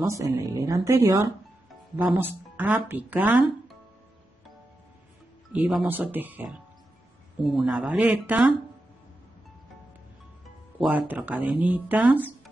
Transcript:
En la hilera anterior vamos a picar y vamos a tejer una vareta, 4 cadenitas.